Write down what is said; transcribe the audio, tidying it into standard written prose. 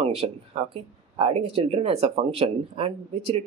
Function. Okay, adding a children as a function and which